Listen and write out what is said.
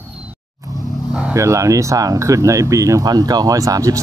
เฮือนหลังนี้สร้างขึ้นในปี 1933